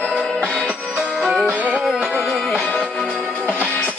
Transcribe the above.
Yeah.